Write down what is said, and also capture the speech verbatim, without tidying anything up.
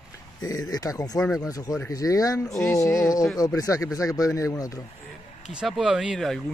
Eh, ¿Estás conforme con esos jugadores que llegan? o, Sí, sí, estoy... o, o pensás que, pensás que puede venir algún otro? Eh, quizá pueda venir algún.